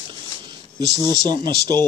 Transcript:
This little something I stole.